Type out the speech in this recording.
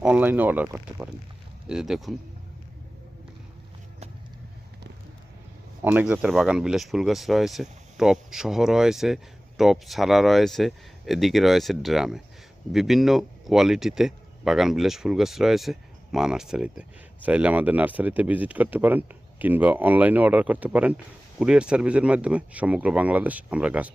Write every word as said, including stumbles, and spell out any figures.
অনলাইনে অর্ডার করতে পারেন। এই যে দেখুন, অনেক জাতের বাগান বিলাস ফুল গাছ রয়েছে, টপ সহ রয়েছে, টপ ছাড়া রয়েছে, এদিকে রয়েছে ড্রামে। বিভিন্ন কোয়ালিটিতে বাগান বিলাস ফুল গাছ রয়েছে মা নার্সারিতে। চাইলে আমাদের নার্সারিতে ভিজিট করতে পারেন কিংবা অনলাইনে অর্ডার করতে পারেন। কুরিয়ার সার্ভিসের মাধ্যমে সমগ্র বাংলাদেশ আমরা গাছ।